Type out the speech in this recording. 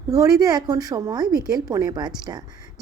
ঘড়িতে এখন সময় বিকেল 4:45।